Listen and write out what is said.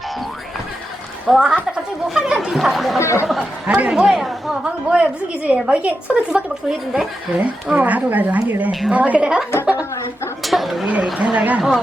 와, 아따 갑자기 뭐 화려한 기술 하시네, 방금. 방금 뭐예요? 방금 뭐예요? 무슨 기술이에요? 막 이렇게 손을 두 바퀴 막 돌리던데? 그래? 하루가 좀 하길래. 어, 그래요? 이게 이렇게 하다가.